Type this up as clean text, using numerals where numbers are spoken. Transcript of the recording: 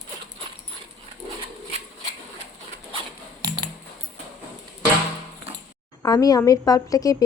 আমি আমের পাল্পটাকে।